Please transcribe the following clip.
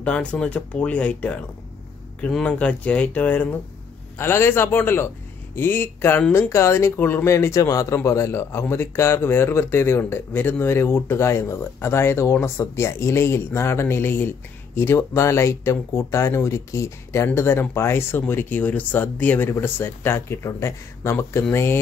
Dance എന്ന് വെച്ചാൽ പൊളി ഐറ്റമായിരുന്നു, കിണ്ണം കാച്ചി ഐറ്റമായിരുന്നു. അല്ല ഗൈസ്, അപ്പോൾ ഉണ്ടല്ലോ ഈ കണ്ണും കാതിനും കുളിർമ എണിച്ച മാത്രം പോരല്ലോ, അഹമ്മദിക്കാർക്ക് വേറൊരു പ്രത്യേകതയുണ്ട്, വരുന്നവരെ ഊട്ടുക എന്നത്. അതായത് ഓണസദ്യ ഇലയിൽ, നാടൻ ഇലയിൽ 24 ഐറ്റം കൂട്ടാനും ഒരുക്കി 2 തരം പായസം ഒരുക്കി ഒരു സദ്യ അവരിവിടെ സെറ്റാക്കിയിട്ടുണ്ട്. നമുക്ക് നേരെ.